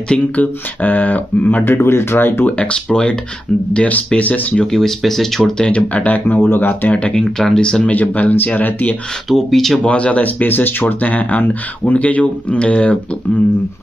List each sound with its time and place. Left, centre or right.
0.4 s speech: left
1.7 s speech: left
2.1 s speech: left
2.5 s speech: left
4.6 s speech: centre
5.6 s speech: left
6.9 s speech: left
7.8 s speech: left
9.3 s speech: centre
9.8 s speech: left